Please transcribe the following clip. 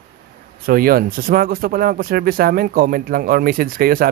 So yun. So sa mga gusto pala magpa-service sa amin, comment lang or message kayo sa